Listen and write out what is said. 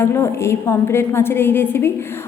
লাগলো এই পমফ্রেট মাছের এই রেসিপি।